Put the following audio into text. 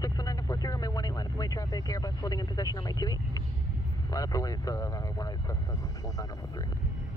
61943, runway 18, line up and wait traffic, Airbus holding in position, runway 28. Line up and wait, runway 18, Cessna 61943.